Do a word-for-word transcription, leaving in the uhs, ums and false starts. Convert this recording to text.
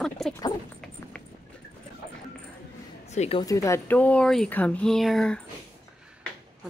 So you go through that door, you come here.